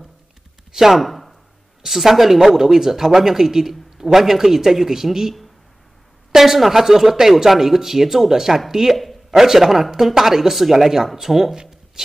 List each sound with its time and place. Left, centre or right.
0.7 s speech: centre
0.9 s a sound: centre
2.0 s a man's voice: centre
2.6 s a man's voice: centre
6.3 s a man's voice: centre
11.5 s a sound: right